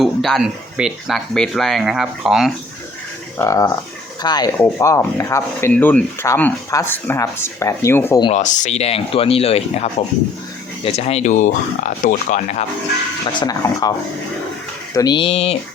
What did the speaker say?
ดุดันเบสหนักเบสแรงนะครับของ ค่ายโอบอ้อมนะครับ เป็นรุ่นทรัมพลัสนะครับ 8 นิ้วโครงหล่อสีแดงตัวนี้เลยนะครับผม เดี๋ยวจะให้ดูตูดก่อนนะครับ ลักษณะของเขา ตัวนี้